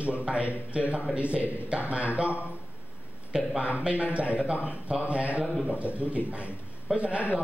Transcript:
ชวนไปเจอคำปฏิเสธกลับมาก็ เกิดความไม่มั่นใจแล้วก็ท้อแท้และหลุดออกจากธุรกิจไป เพราะฉะนั้นเรา